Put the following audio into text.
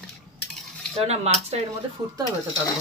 কেননা মাছটা এর মধ্যে ফুটতে হবে তো।